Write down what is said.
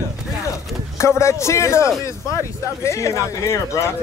Cover that chin up. His body. Stop chin out the hair, bro.